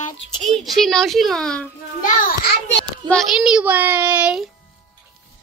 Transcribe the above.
She knows she lying. No, I did. But anyway.